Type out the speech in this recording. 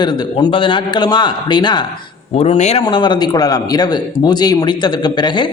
9 நாட்களுமா அப்படின்னா ஒரு நேரம் உணவருந்திக் கொள்ளலாம். இரவு பூஜையை முடித்ததற்கு பிறகு.